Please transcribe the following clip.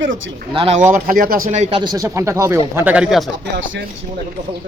না না, ও আবার খালি হাতে আসে না, এই কাজের শেষে ফান্টা খাওয়াবে, ও ফান্টা গাড়িতে আছে। আপনি আসছেন, শিমুল এখন কথা বলতে।